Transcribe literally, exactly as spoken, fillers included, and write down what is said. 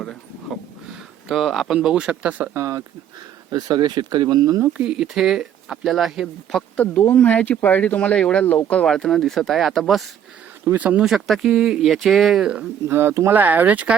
हो, तर आपण बघू शकता स- अं, सगळे शेतकरी बंधूंनो की इथे आपल्याला हे फक्त दोन महिन्याची पराठी तुम्हाला एवढ्या लवकर वाढताना दिसत आहे. आता बस तुम्ही समजू शकता की याचे अं, तुम्हाला ॲव्हरेज काय.